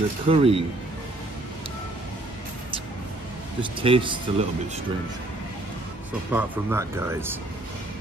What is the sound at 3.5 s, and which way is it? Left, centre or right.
Speech, centre.